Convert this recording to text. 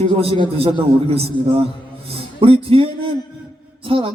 즐거운 시간 되셨나 모르겠습니다. 우리 뒤에는 잘 안.